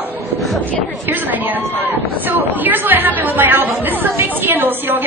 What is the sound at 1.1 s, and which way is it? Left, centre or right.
A woman's voice, right.